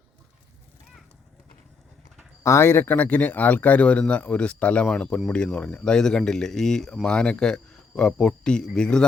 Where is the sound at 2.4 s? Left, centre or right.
Left.